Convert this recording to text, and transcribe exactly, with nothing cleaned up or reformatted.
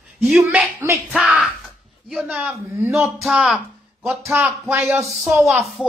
You make me talk. You not have no talk. Go talk by your sour foot.